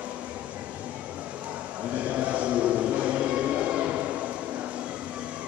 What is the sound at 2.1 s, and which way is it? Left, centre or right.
Music, right.